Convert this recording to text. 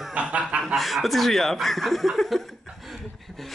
Wat is er, Jaap?